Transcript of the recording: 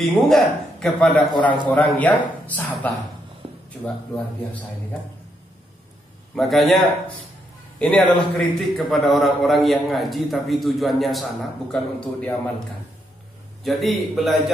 Kebingungan kepada orang-orang yang sabar. Coba, luar biasa ini kan. Makanya ini adalah kritik kepada orang-orang yang ngaji tapi tujuannya salah, bukan untuk diamalkan. Jadi belajar.